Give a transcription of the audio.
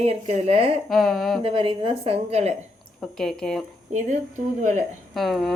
இருக்குதுல. இந்த மாதிரி இதுதான் சங்கலை. Okay okay. இது தூதுவளை.